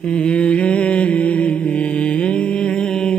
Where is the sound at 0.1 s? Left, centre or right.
Left.